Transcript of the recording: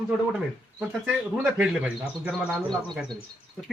तेवढे मोठे नाहीत, पण त्याचे ऋण फेडले पाहिजेत. आपण जन्माला आलो, आपण काहीतरी तर.